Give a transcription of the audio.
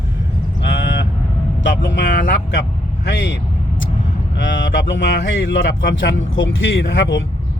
Drop ลงมารับกับให้ drop ลงมาให้ระดับความชันคงที่นะครับผม